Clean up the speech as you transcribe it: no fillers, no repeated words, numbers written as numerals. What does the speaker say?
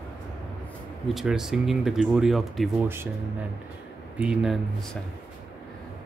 Which were singing the glory of devotion and penance and.